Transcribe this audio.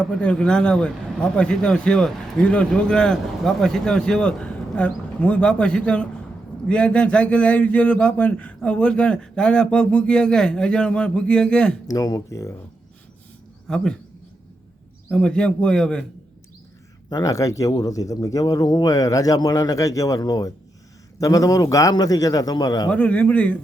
પટેલ નાના હોય, બાપા સીતાનો સેવક, વીરો જોગરા બાપા સીતાનો સેવક. હું બાપા સીતાનો 2000 સાયકલ આવી ગયેલો, બાપાને ઓળખાણ તારા પગ મૂકી શકે, અજાણો માણસ મૂકી શકે? ન મૂકી. આપણે એમાં જેમ કોઈ હવે. ના ના, કાંઈ કહેવું નથી તમને. કહેવાનું શું હોય? રાજા માણાને કાંઈ કહેવાનું ન હોય. તમે તમારું ગામ નથી કહેતા તમારા. મારું લીમડી.